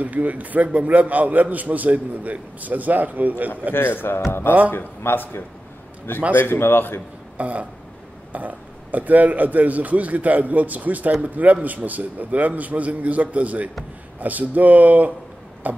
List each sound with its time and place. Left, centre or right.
0.0 s speech: right
3.7 s speech: left
7.3 s speech: right